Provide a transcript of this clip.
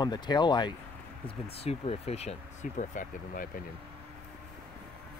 On the tail light has been super efficient, super effective in my opinion.